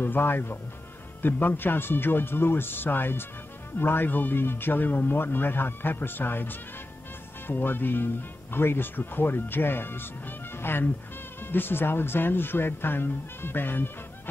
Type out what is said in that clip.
Revival. The Bunk Johnson George Lewis sides rival the Jelly Roll Morton Red Hot Pepper sides for the greatest recorded jazz. And this is Alexander's Ragtime Band.